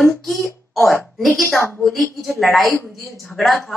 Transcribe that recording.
उनकी और निकी तंबोली की जो लड़ाई हुई थी, जो झगड़ा था,